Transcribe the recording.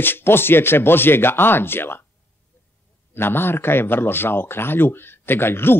Posječe Božjega anđela. Na Marka je vrlo žao kralju, te ga ljuto.